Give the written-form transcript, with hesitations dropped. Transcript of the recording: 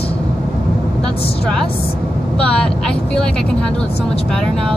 That's stress, but I feel like I can handle it so much better now.